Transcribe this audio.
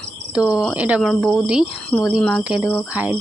তো এটা আমার বৌদি, বৌদি মাকে দেখো খাইয়ে।